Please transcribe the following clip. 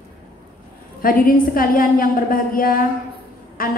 Hadirin sekalian yang berbahagia,